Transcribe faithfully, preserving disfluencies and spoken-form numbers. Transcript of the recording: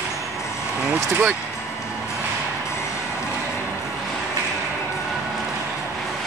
思い切ってこい。